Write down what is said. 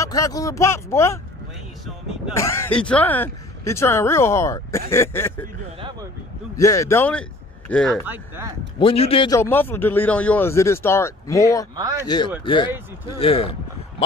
Crackles and pops, boy. Well, he ain't showing me nothing. He trying. He trying real hard. Yeah, don't it? Yeah. I like that. When you did your muffler delete on yours, did it start more? Yeah, mine's do it crazy too. Yeah.